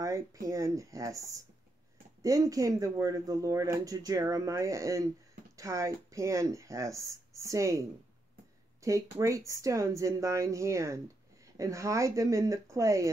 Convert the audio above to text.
Tahpanhes. Then came the word of the Lord unto Jeremiah in Tahpanhes, saying, Take great stones in thine hand, and hide them in the clay.